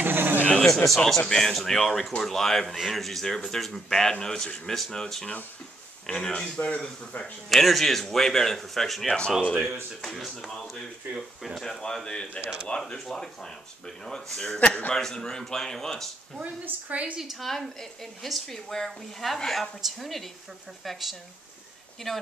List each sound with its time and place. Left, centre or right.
0.0 s a sound: right
0.5 s a sound: centre
0.8 s a woman's voice: centre; by 7.3 s left
7.4 s a woman's voice: centre
9.0 s speech: centre
9.5 s a woman's voice: centre
11.8 s speech: centre
16.9 s a woman's voice: right
17.2 s a woman's voice: centre